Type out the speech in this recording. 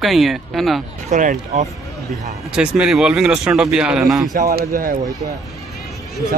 का ही है ना? Restaurant of Bihar. अच्छा, इसमें revolving restaurant of Bihar है ना? शीशा वाला जो है वही तो है। शीशा।